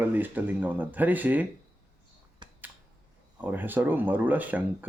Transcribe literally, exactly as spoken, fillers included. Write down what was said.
ಇಷ್ಟಲಿಂಗವನ್ನು ಧರಿಸಿ, ಅವರ ಹೆಸರು ಮರುಳ ಶಂಕರ.